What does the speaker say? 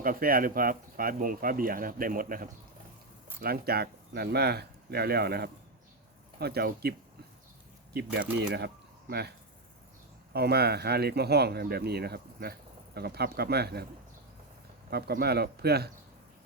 กาแฟหรือฝาบงฝาเบียร์นะครับได้หมดนะครับ หลังจากนั้นมาแล้วนะครับ เราจะเอากิ๊บแบบนี้นะครับ มา เอามาหาเหล็กมาห้องแบบนี้นะครับนะแล้วก็พับกลับมานะครับ พับกลับมาแล้วเพื่อ